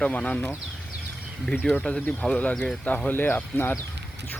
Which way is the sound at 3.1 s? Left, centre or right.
Left.